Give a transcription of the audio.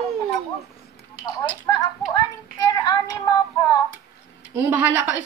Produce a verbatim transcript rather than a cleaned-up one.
Oy, ma ako aning pera ani ma ba? Kung bahala ka.